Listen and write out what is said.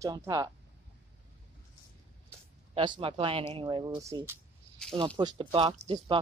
On top. That's my plan anyway. We'll see. We're going to push this box.